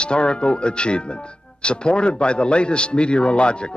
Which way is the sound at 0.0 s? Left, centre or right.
Left.